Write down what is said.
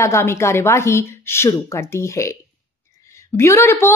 आगामी कार्यवाही शुरू कर दी है। Bureau report.